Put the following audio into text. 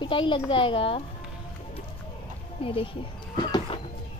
पिटाई लग जाएगा। ये देखिए।